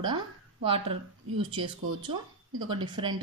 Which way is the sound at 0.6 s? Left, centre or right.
Centre.